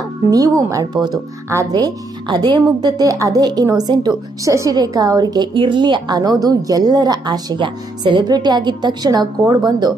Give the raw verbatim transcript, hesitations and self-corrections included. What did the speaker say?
ನೀವು ಮಾಡ್ಬೋದು. ಆದ್ರೆ ಅದೇ ಮುಗ್ಧತೆ, ಅದೇ ಇನ್ನೋಸೆಂಟು ಶಶಿರೇಖಾ ಅವರಿಗೆ ಇರ್ಲಿ ಅನ್ನೋದು ಎಲ್ಲರ ಆಶಯ. ಸೆಲೆಬ್ರಿಟಿ ಆಗಿದ ತಕ್ಷಣ ಕೋಡ್ ಬಂದು.